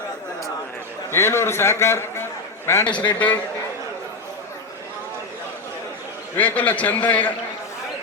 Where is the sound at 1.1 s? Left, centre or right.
Left.